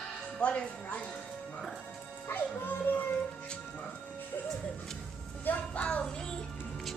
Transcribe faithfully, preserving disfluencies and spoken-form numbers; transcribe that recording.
Butter's running. Hi, Butter. Don't follow me.